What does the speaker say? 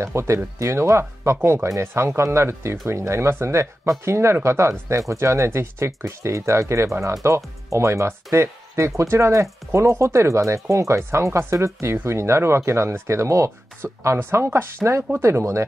ホテルっていうのが、今回ね、参加になるっていう風になりますんで、気になる方はですね、こちらね、ぜひチェックしていただければなと思います。で、こちらね、このホテルがね、今回参加するっていう風になるわけなんですけども、参加しないホテルもね、